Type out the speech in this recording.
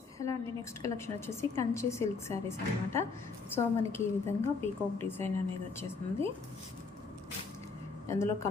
Hello అండి, next collection వచ్చేసి Kanchi silk saris అనమాట. సో మనకి ఈ విధంగా పీకాక్ డిజైన్ అనేది వచ్చేసింది. అందులో.